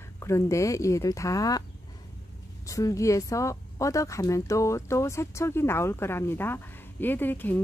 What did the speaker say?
그런데 얘들 다 줄기에서 뻗어가면 또 세척이 나올 거랍니다. 얘들이.